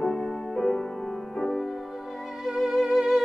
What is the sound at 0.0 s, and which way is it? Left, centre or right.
Music, centre.